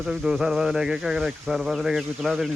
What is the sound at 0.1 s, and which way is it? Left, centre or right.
Speech, centre.